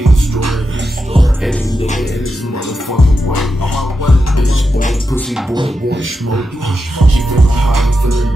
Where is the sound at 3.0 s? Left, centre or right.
Left.